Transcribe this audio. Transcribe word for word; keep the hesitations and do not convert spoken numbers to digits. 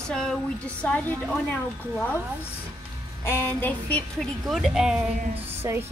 So we decided on our gloves, and they fit pretty good, and so.